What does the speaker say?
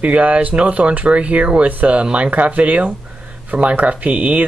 You guys, Noah Thornsbury here with a Minecraft video for Minecraft PE.